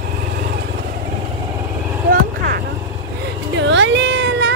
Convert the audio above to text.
พร้อมค่ะ เดอเลลา